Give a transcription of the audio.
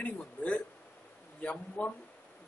வந்து M1.